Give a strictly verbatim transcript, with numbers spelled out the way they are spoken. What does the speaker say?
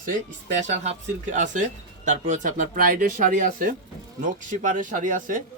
Special half silk আছে, তারপর হচ্ছে আপনার প্রাইডের শাড়ি আছে, নকশি পাড়ের শাড়ি আছে।